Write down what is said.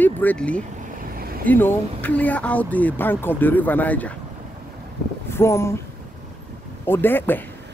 Deliberately, you know, clear out the bank of the River Niger from Odekpe.